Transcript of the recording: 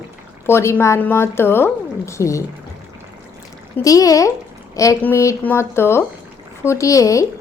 পরিমাণ মতো ঘি দিয়ে 1 মিনিট মতো ফুটিয়েই।